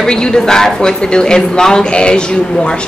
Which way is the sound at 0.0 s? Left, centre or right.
Centre.